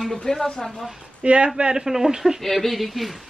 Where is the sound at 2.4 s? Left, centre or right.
Centre.